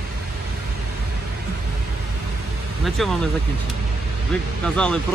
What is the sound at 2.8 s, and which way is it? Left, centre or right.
Speech, centre.